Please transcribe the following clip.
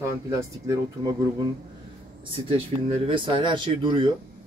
Plastikleri, oturma grubunun streç filmleri vesaire her şey duruyor.